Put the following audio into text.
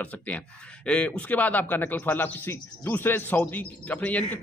सकते हैं। उसके बाद आपका नकल कफाला किसी दूसरे सऊदी अपने यानी कि।